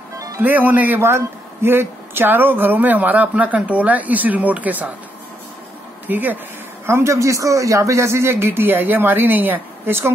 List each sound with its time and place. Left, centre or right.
0.4 s speech: right
1.0 s speech: right
6.0 s speech: right
6.9 s speech: right